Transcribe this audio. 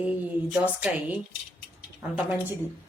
ఈ దోసకాయ అంత మంచిది.